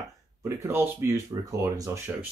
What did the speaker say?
But it could also be used for recordings, I'll show.